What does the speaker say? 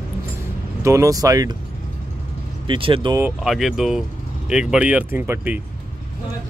दोनों साइड, पीछे दो, आगे दो, एक बड़ी अर्थिंग पट्टी।